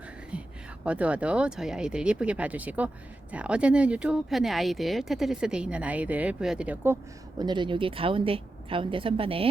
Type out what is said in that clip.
어두워도 저희 아이들 예쁘게 봐주시고, 자, 어제는 이쪽 편의 아이들 테트리스 돼 있는 아이들 보여드렸고, 오늘은 여기 가운데 선반에.